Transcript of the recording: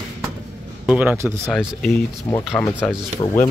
Moving on to the size 8s, more common sizes for women.